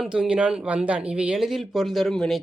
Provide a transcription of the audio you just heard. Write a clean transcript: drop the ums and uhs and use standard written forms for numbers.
தூங்கினான், வந்தான் இவை எளிதில் பொருள் தரும் வினை.